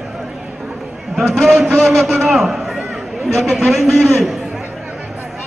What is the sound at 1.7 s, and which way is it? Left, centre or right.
Speech, centre.